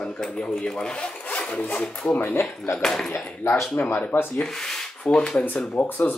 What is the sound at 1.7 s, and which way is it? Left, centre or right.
Speech, centre.